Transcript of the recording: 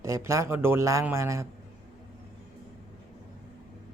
แต่พระก็โดนล้างมานะครับ